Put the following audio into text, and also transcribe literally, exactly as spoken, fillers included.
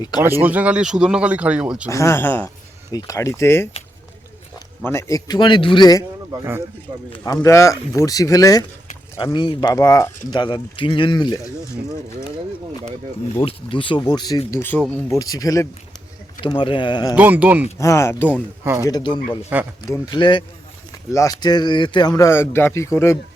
মানে সজনেখালি সুধন্যখালি খাড়িয়ে বলছো? হ্যাঁ হ্যাঁ, ওই খাড়িতে মানে একটুখানি দূরে আমরা বড়শি ফেলে, আমি বাবা দাদা তিনজন মিলে বড়- দুশো বড়শি দুশো বড়শি ফেলে তোমার আহ, দোন দোন। হ্যাঁ, দোন। হ্যাঁ। যেটা দোন বলে, হ্যাঁ। দোন ফেলে লাস্টের এতে আমরা গ্রাফি করে।